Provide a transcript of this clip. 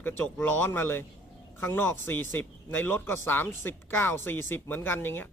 กระจกร้อนมาเลย ข้างนอก 40 ในรถก็ 39 40 เหมือนกันอย่างเงี้ย